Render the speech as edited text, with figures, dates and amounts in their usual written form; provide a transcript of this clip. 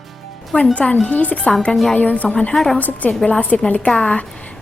วันจันทร์ที่ 23 กันยายน 2567 เวลา 10 นาฬิกา